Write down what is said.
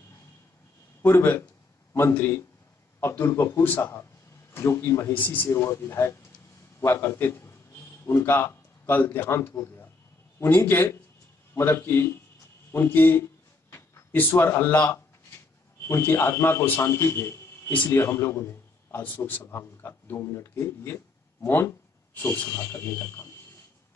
पूर्व मंत्री अब्दुल गफूर साहब, जो कि महिषी से वह विधायक हुआ करते थे, उनका कल देहांत हो गया। उन्हीं के मतलब कि उनकी ईश्वर अल्लाह उनकी आत्मा को शांति दे, इसलिए हम लोगों ने आज शोक सभा उनका 2 मिनट के लिए मौन शोक सभा करने का काम किया।